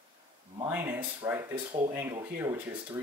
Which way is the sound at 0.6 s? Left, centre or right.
Centre.